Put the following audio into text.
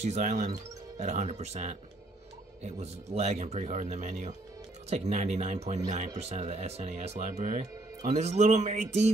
Island at 100%. It was lagging pretty hard in the menu. I'll take 99.9% of the SNES library on this little mini TV.